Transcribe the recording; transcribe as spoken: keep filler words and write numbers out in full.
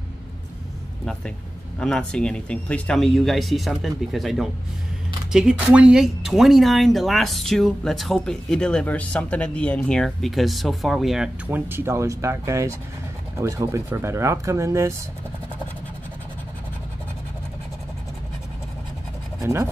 Nothing. I'm not seeing anything. Please tell me you guys see something, because I don't. Ticket twenty-eight, twenty-nine, the last two. Let's hope it, it delivers something at the end here, because so far we are at twenty dollars back, guys. I was hoping for a better outcome than this. And nothing.